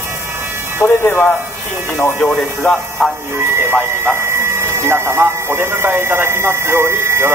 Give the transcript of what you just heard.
それでは神事の行列が参入してまいります。皆様お出迎えいただきますようによろ